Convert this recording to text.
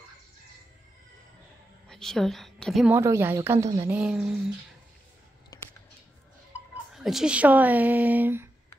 Chả biết món đâu dài có căn thôi nè. Ở chứ sao em.